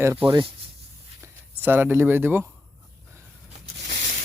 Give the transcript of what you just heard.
এরপরে চারা ডেলিভারি দেব।